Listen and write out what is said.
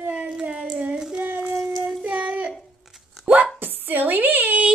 Whoops, silly me!